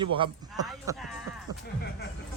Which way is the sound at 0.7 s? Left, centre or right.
Centre.